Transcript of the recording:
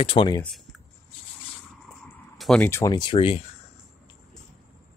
20th, 2023.